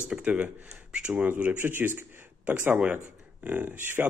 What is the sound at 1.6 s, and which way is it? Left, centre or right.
Speech, right.